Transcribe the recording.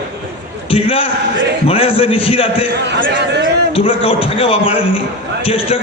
ঠিক না? মনে আছে নিশি রাতে তোমরা কেউ ঠেকাবা পারেননি, চেষ্টা।